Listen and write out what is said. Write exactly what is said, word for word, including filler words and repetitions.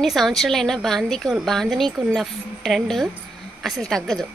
ఎన్ని సంవత్సరాలైనా బాందికి బాంధనీకి ఉన్న ట్రెండ్ అసలు తగ్గదు.